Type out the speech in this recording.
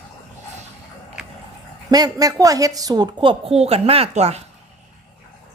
แม่ครัวเฮ็ดสูตรควบคู่กันมาตัว